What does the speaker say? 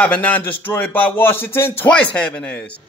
5-9 destroyed by Washington, twice having ass.